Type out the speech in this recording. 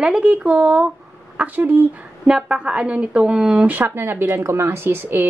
Lalagay ko, actually, napaka ano nitong shop na nabilan ko mga sis.